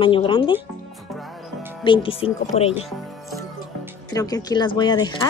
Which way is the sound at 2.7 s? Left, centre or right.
Centre.